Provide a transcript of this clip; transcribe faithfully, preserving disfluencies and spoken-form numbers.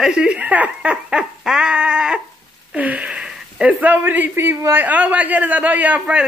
And so many people like, oh my goodness, I know y'all pregnant.